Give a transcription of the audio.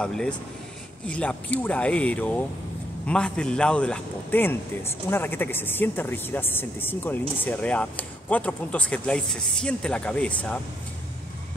Y la Pure Aero más del lado de las potentes. Una raqueta que se siente rígida, 65 en el índice RA, 4 puntos headlight, se siente la cabeza.